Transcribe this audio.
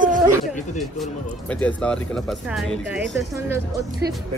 Mentira, estaba rica la pasta. Rica, estos son los hot.